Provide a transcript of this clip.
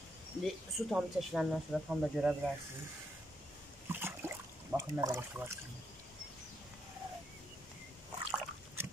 İndi su tam çəkiləndən sonra tam da görə bilərsiniz. Baxın nə qədər su var içində.